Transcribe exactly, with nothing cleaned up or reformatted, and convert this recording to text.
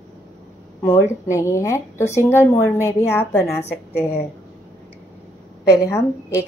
Mould नहीं है तो सिंगल मोल्ड में भी आप बना सकते हैं। पहले हम एक